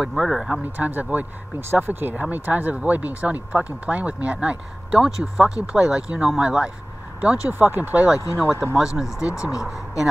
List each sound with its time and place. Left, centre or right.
0.0 s speech: centre
0.7 s speech: right
4.9 s speech: centre
7.2 s speech: right
8.4 s speech: right
8.7 s speech: centre
9.3 s speech: left